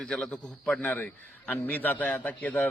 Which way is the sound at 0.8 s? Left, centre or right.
Left.